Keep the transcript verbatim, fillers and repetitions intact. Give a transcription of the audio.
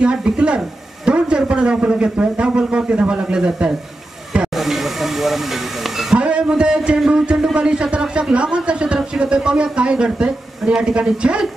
हा डिक्लर दोन चरपण धावफलक येतोय. धावफलकावरती धावा लागल्या जात आहेत. हवेमध्ये चेंडू, चेंडू खाली क्षेत्ररक्षक, लांबचा क्षेत्ररक्षक येतोय. पाहूया काय घडतंय. आणि या ठिकाणी झेल.